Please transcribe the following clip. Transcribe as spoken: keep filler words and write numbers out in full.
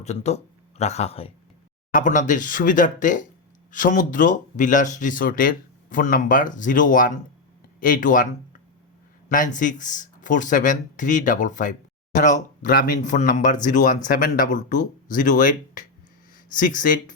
পর্যন্ত রাখা হয়। আপনাদের সুবিধার্থে সমুদ্র বিলাস রিসোর্টের phone number zero one eight one nine six four seven three double five। এছাড়াও গ্রামীণ phone number zero one seven double two zero eight six eight।